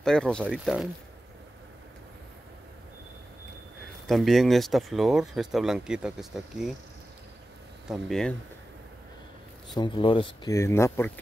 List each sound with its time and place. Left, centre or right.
0.0 s speech: centre
4.1 s speech: centre
7.9 s speech: centre
9.8 s speech: centre